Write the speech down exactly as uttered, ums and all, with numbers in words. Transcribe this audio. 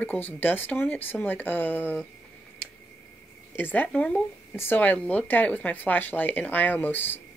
Particles of dust on it, so I'm like, uh, is that normal? And so I looked at it with my flashlight and I almost